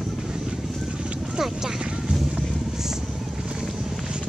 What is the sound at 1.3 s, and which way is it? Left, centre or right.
Vehicle, centre.